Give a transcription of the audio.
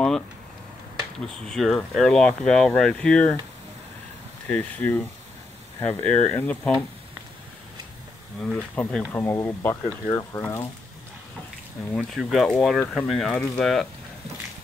On it. This is your airlock valve right here, in case you have air in the pump. And I'm just pumping from a little bucket here for now. And once you've got water coming out of that,